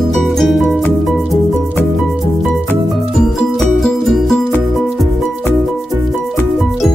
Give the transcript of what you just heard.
(no speech)